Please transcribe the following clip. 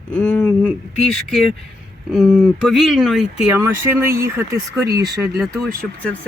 пішки повільно йти, а машиною їхати скоріше, для того, щоб це все.